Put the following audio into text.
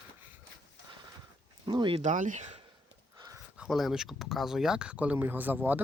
Ну і далі. Хвилиночку показую як, коли ми його заводимо.